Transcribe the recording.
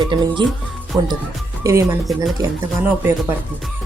Vitamin E ఉంటుంది. ఇది మన పిల్లలకి ఎంతగానో ఉపయోగపడుతుంది.